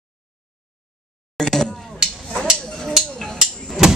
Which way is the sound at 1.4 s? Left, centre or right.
Centre.